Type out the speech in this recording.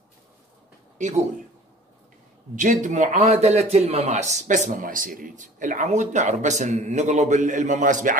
يقول جد معادلة المماس، بس مماس يريد، العمود نعرف بس نقلب المماس.